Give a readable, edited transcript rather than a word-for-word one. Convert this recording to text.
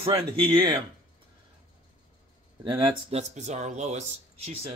Friend he am. And that's Bizarro Lois. She says.